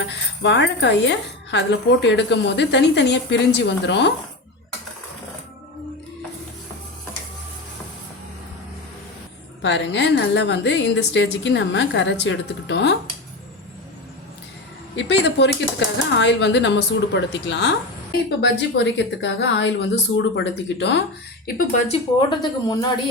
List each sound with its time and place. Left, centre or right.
0.0 s speech: left
9.6 s speech: left
14.9 s speech: left
21.7 s speech: left
22.3 s speech: centre